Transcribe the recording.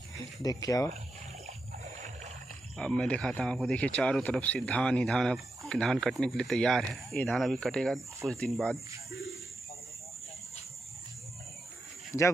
देख के आओ। अब मैं दिखाता हूँ आपको। देखिए चारों तरफ से धान ही धान, अब धान कटने के लिए तैयार है। ये धान अभी कटेगा कुछ दिन बाद। जब।